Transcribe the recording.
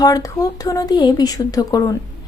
ঘর ধূপ ধুনো দিয়ে বিশুদ্ধ করুন।